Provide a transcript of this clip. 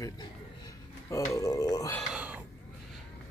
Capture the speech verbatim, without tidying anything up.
Uh,